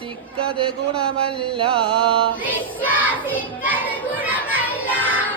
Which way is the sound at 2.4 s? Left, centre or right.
Centre.